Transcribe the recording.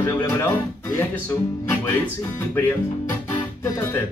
Уже влюблен, я несу небылицы и бред. Тет-а-тет.